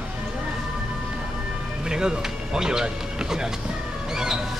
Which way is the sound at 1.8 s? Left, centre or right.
Centre.